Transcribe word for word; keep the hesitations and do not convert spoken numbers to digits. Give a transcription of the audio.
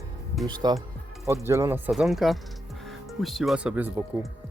Już ta oddzielona sadzonka puściła sobie z boku